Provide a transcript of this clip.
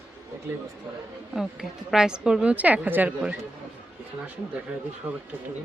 দেখলেই বুঝতে পারবেন। ওকে, তো প্রাইস পড়বে হচ্ছে 1000 করে। এখানে আসেন, দেখা দিই সব একটা একটা করে।